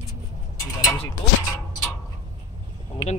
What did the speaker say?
Di dalam situ. Kemudian.